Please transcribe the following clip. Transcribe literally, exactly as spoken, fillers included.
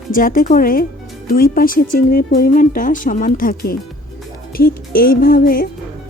যাতে করে দুই পাশে চিংড়ির পরিমাণটা সমান থাকে। ঠিক এইভাবে।